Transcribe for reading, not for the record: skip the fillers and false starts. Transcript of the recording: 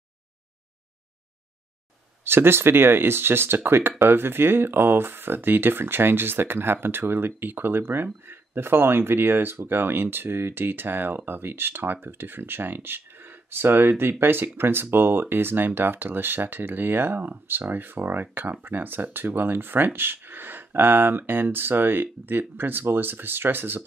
So this video is just a quick overview of the different changes that can happen to equilibrium. The following videos will go into detail of each type of different change. So the basic principle is named after Le Chatelier. I'm sorry for I can't pronounce that too well in French. And so the principle is if a stress is